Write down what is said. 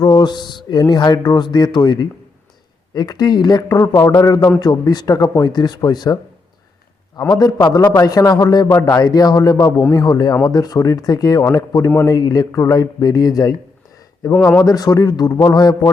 অ্যানহাইড্রোস দিয়ে তৈরি। একটি ইলেকট্রল পাউডারের দাম 24 টাকা 35 পয়সা। আমাদের পাতলা পায়খানা হলে বা ডায়রিয়া হলে বা বমি হলে আমাদের শরীর থেকে অনেক পরিমাণে ইলেকট্রোলাইট বেরিয়ে যায় এবং আমাদের শরীর দুর্বল হয়ে পড়ে।